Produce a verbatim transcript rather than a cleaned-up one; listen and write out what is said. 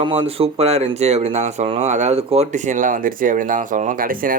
ரொம்ப வந்து சூப்பராக இருந்துச்சு அப்படின்னு தாங்க சொல்லணும். அதாவது கோர்ட்டு சீன்லாம் வந்துருச்சு அப்படின்னு தாங்க சொல்லணும். கடைசி நேரத்தில்.